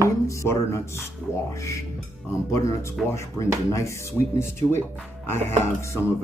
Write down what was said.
Butternut squash. Butternut squash brings a nice sweetness to it. I have some of